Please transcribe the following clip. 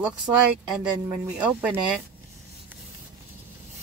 Looks like, and then when we open it,